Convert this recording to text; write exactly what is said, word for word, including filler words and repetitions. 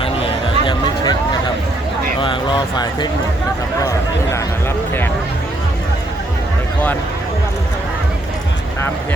นี่นะยังไม่เช็คนะครับระหว่างรอฝ่ายเทคนิคนะครับ ก็ที่หลังรับแขก ไปก่อน ตามแผน.